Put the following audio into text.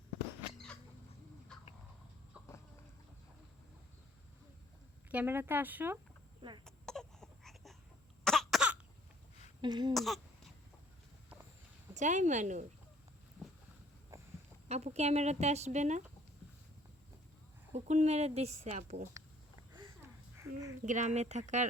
ক্যামেরাতে আসো। না। যাই মানুর আপু ক্যামেরাতে আসবে না, উকুন মেরে দিচ্ছে আপু। গ্রামে থাকার।